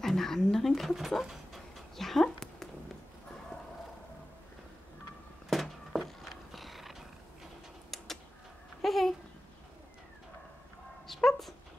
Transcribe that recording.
Einer anderen Katze? Ja? Hey, hey. Spatz.